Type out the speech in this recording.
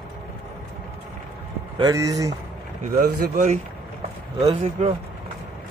Right, Izzy? You loves it, buddy? Loves it, girl?